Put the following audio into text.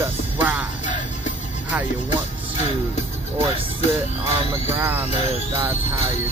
Just ride how you want to, or sit on the ground if that's how you